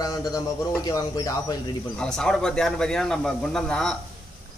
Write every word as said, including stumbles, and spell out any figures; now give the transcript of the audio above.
தான் பார்க்க போகிறோம். ஓகே, வாங்க போயிட்டு of oil ready பண்ணுவோம். அதில் சாப்பிட பார்த்து யாருன்னு பார்த்தீங்கன்னா நம்ம குண்டம் தான்.